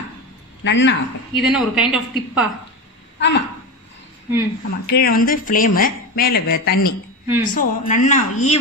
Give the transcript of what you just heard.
நன்னா ஆகும். இது என்ன ஒரு கைண்ட் ஆஃப் டிப்பா? ஆமாம். ஆமாம், கீழே வந்து ஃப்ளேமு, மேலே தண்ணி. ஸோ நன்னா.